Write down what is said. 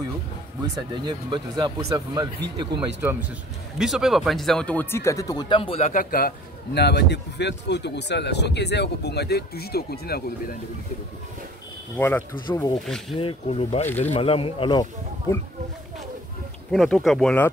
Oyo boyesa Daniel Bumba, toza na mposa vraiment ville ekóma histoire mosusu. Biso mpe bapanzi yango tokotika te, tokotambola kaka na badécouverte oyo tokosala. Soki eza ya kobonga te, toujours tokocontinue na kolobela, ndeko Lite Boko. Voilà, toujours bokocontinue koloba, ezali malamu. Alors mpona tokabwana.